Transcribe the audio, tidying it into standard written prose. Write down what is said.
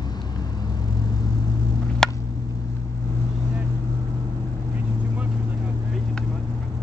Reaching too much or is that good? Reaching too much.